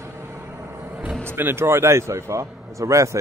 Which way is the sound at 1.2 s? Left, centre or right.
Right.